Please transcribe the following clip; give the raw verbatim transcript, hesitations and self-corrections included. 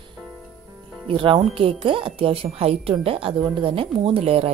ഈ round cake അത്യാവശ്യം height ഉണ്ട്, അതുകൊണ്ട് തന്നെ മൂന്ന് ലെയറായി.